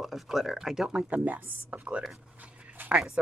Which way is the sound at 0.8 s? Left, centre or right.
Centre.